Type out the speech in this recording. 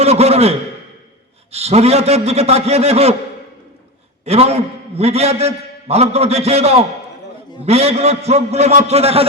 করবে, শরীয়তের দিকে তাকিয়ে দেখো এবং মিডিয়াতে ভালো করে দেখিয়ে দাও, মেয়েগুলোর চোখগুলো মাত্র দেখা।